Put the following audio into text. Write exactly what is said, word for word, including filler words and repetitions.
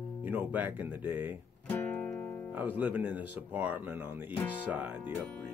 You know, back in the day, I was living in this apartment on the east side, the Upper East.